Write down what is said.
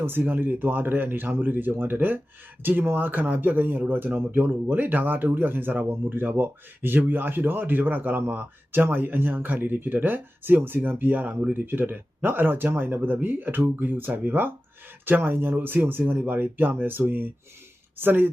ရုံစီကံလေးတွေသွားတဲ့အနေအထားမျိုးလေးတွေကြုံရတတ်တယ်။အကြီးကြီးမားမားခန္ဓာပြက်ကင်းရလို့တော့ကျွန်တော်မပြောလို့ဘူးပေါ့လေ။ဒါကတူတယောက်ချင်းစားတာပေါ့မူတည်တာပေါ့။ရေဘူးရအဖြစ်တော့ဒီတစ်ပတ်ကာလမှာကျန်းမာရေးအညံ့အခက်လေးတွေဖြစ်တတ်တယ်။စီယုံစီကံပြေးရတာမျိုးလေးတွေဖြစ်တတ်တယ်နော်။အဲ့တော့ကျန်းမာရေးနဲ့ပတ်သက်ပြီးအထူးဂရုစိုက်ပေးပါ။ကျန်းမာရေးညံ့လို့စီယုံစီကံတွေပါတွေပြမယ်ဆိုရင်စနေ